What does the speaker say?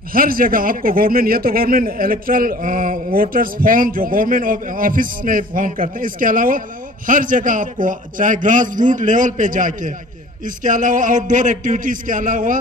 हर जगह आपको गवर्नमेंट, ये तो government electoral voters form जो गवर्नमेंट ऑफिस में फॉर्म करते हैं, इसके अलावा हर जगह आपको चाहे grass root level पे जाके, इसके अलावा आउटडोर एक्टिविटीज के अलावा।